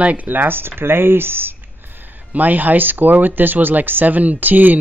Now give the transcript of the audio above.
Like last place. My high score with this was like 17.